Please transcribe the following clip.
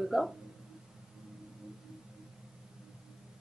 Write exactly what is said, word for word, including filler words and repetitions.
Google.